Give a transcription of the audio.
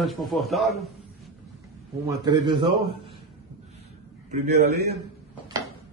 Confortável, uma televisão, primeira linha.